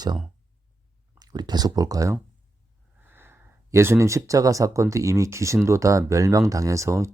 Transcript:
우리 계속 볼까요? 예수님 십자가 사건 때 이미 귀신도 다 멸망당해서.